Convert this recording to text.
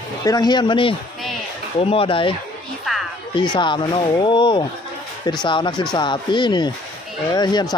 ເປັນນັກຮຽນບໍ່ນີ້? ແມ່ນ. ໂອ້ ມໍໃດ? ປີ 3. ປີ 3 ແລ້ວເນາະ. ໂອ້ ເປັນສາວນັກສຶກສາຕິນີ້. ຮຽນ